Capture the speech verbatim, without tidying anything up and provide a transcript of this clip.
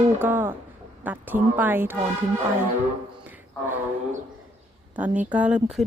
ก็ตัดทิ้งไปถอนทิ้งไป ตอนนี้ก็เริ่มขึ้น